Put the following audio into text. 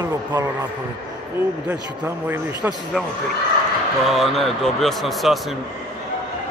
Prvo palo na pamet? U, gde ću tamo ili šta si znao ti? Pa ne, dobio sam sasvim